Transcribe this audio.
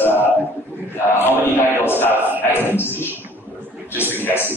How many titles have excellent decision? Just a guess.